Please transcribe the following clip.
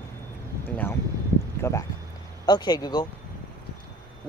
No. Go back. Okay, Google.